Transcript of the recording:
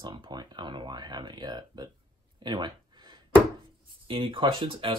Some point. I don't know why I haven't yet, but anyway. Any questions? As